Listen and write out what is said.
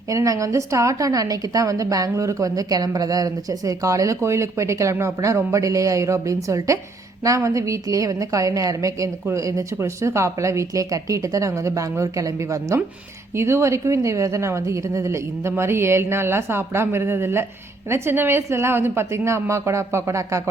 ஏன்னா நாங்கள் வந்து ஸ்டார்ட் ஆன அன்னைக்கு தான் வந்து பெங்களூருக்கு வந்து கிளம்புறதா இருந்துச்சு. சரி, காலையில் கோயிலுக்கு போயிட்டு கிளம்பணும் அப்படின்னா ரொம்ப டிலே ஆயிரும் அப்படின்னு சொல்லிட்டு நான் வந்து வீட்லேயே வந்து காலையில் நேரமே எந்திரிச்சு குளிச்சுட்டு காப்பெல்லாம் வீட்லேயே கட்டிட்டு தான் நாங்கள் வந்து பெங்களூர் கிளம்பி வந்தோம். இது வரைக்கும் இந்த விரதம் நான் வந்து இருந்ததில்லை. இந்த மாதிரி 7 நாள்லாம் சாப்பிடாம இருந்ததில்லை. ஏன்னா சின்ன வயசுலலாம் வந்து பார்த்திங்கன்னா அம்மா கூட அப்பா கூட அக்கா கூட.